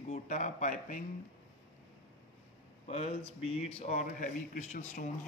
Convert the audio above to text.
gota, piping, pearls, beads और heavy crystal stones.